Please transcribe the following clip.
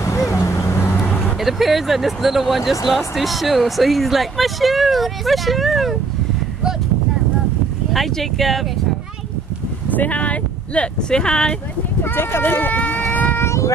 It appears that this little one just lost his shoe, so he's like, my shoe, my shoe. Hi, Jacob. Say hi. Look, say hi. Jacob.